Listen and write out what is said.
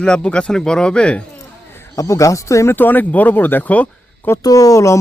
আব্বু গাছ অনেক বড় হবে। আব্বু গাছ তো এমনি তো অনেক বড় বড়, দেখো কত লম্বা।